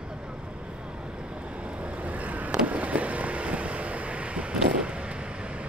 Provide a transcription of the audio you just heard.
(no speech)